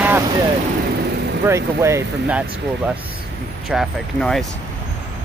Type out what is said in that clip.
Have to break away from that school bus traffic noise.